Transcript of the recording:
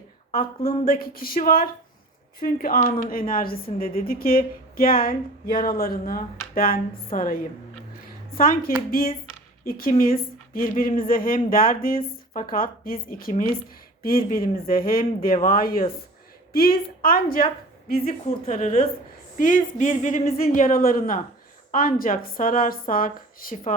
Aklındaki kişi var. Çünkü anın enerjisinde dedi ki gel yaralarını ben sarayım. Sanki biz ikimiz birbirimize hem derdiz fakat biz ikimiz birbirimize hem devayız. Biz ancak bizi kurtarırız. Biz birbirimizin yaralarını ancak sararsak şifa.